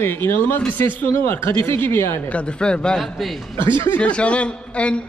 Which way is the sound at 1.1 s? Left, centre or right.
Left.